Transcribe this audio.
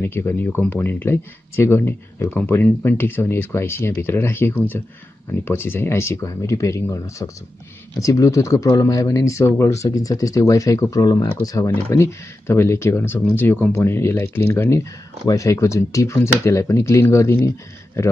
के गर्ने, यो कम्पोनेन्टलाई चेक गर्ने। यो कम्पोनेन्ट पनि ठिक छ भने यसको आइसी यहाँभित्र राखिएको हुन्छ अनि पछि चाहिँ आइसीको हामी रिपेयरिङ गर्न सक्छौँ। पछि ब्लुटुथको प्रब्लम आयो भने नि सल्भ गर्न सकिन्छ। त्यस्तै वाइफाईको प्रब्लम आएको छ भने पनि तपाईँले के गर्न सक्नुहुन्छ, यो कम्पोनेन्ट यसलाई क्लिन गर्ने, वाइफाईको जुन टिप हुन्छ त्यसलाई पनि क्लिन गरिदिने। र।